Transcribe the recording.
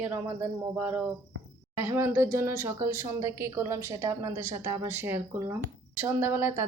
রমাদান মোবারক। মেহমানদের জন্য সকাল সন্ধ্যা কী করলাম সেটা আপনাদের সাথে আবার শেয়ার করলাম। সন্ধ্যাবেলায়।